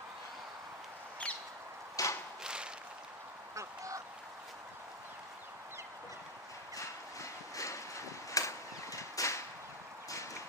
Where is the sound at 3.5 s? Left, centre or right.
Right.